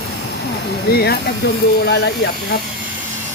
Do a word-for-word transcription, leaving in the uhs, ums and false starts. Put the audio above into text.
นี่ฮะท่านผู้ชมดูรายละเอียดนะครับ